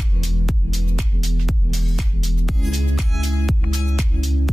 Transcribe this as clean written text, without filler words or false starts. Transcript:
(no speech)